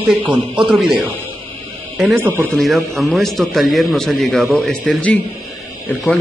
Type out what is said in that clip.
Con otro video. En esta oportunidad a nuestro taller nos ha llegado este LG, el cual